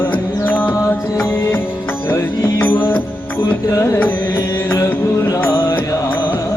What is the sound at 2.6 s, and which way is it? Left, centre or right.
Music, left.